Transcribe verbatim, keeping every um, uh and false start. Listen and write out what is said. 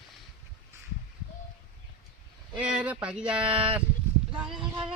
એ અરે ભાગી જા.